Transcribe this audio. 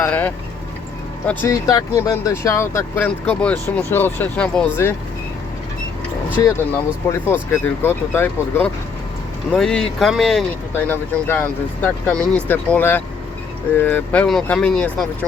Znaczy i tak nie będę siał tak prędko, bo jeszcze muszę rozsiać nawozy. Znaczy jeden nawóz, polifoskę tylko tutaj pod groch. No i kamieni tutaj nawyciągałem, to jest tak kamieniste pole. Pełno kamieni jest nawyciągane.